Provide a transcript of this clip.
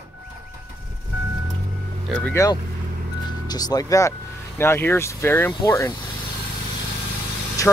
There we go. Just like that. Now here's very important.